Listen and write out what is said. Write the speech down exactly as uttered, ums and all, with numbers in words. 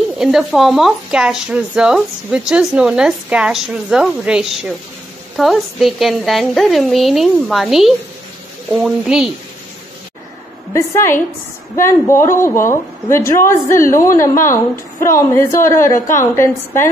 In the form of cash reserves, which is known as cash reserve ratio. Thus, they can lend the remaining money only. Besides, when borrower withdraws the loan amount from his or her account and spends